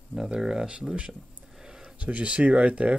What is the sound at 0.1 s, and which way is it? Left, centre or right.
Speech, centre.